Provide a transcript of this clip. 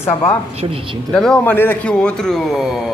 Sabá. Cheiro de tinta. Da mesma maneira que o outro.